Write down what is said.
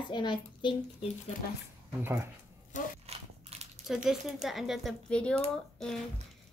And I think is the best. Okay. So this is the end of the video, and.